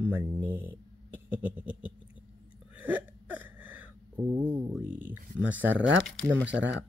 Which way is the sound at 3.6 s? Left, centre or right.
Centre.